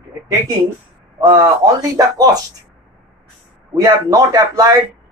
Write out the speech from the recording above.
taking only the cost. We have not applied.